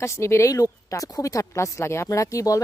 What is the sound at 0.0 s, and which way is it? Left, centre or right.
Speech, left.